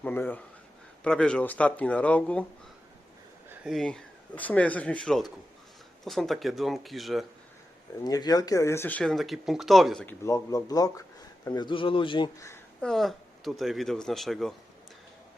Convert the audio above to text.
Mamy prawie że ostatni na rogu i w sumie jesteśmy w środku. To są takie domki, że niewielkie. Jest jeszcze jeden taki punktowiec, taki blok, blok, blok. Tam jest dużo ludzi. A tutaj widok z naszego.